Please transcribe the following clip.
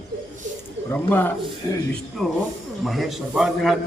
ಬ್ರಹ್ಮ, ವಿಷ್ಣು, ಮಹೇಶ್ವರ. ಭಾಳ ಜನ.